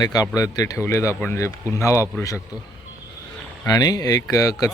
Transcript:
कापड ते ठेवलेत आपण, जे पुन्हा वापरू शकतो. आणि एक.